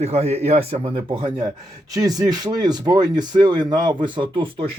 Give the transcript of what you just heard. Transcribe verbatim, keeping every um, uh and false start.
Встигає, і Ася мене поганяє. Чи зійшли Збройні сили на висоту сто.